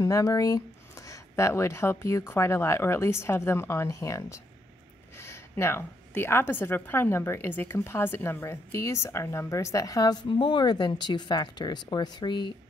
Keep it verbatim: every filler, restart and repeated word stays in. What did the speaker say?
Memory, that would help you quite a lot, or at least have them on hand. Now, the opposite of a prime number is a composite number. These are numbers that have more than two factors, or three.